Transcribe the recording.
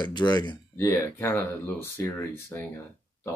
Dragon. Yeah, kind of a little series thing I thought.